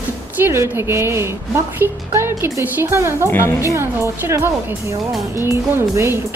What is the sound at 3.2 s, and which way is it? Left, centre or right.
Speech, left.